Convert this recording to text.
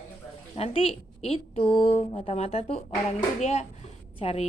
Nanti itu mata-mata tuh orang itu dia cari.